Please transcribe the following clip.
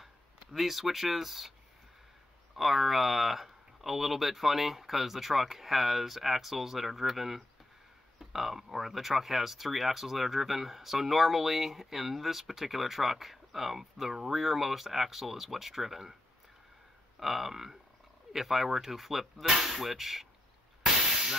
These switches are a little bit funny because the truck has axles that are driven, or the truck has three axles that are driven. So normally in this particular truck, the rearmost axle is what's driven. If I were to flip this switch,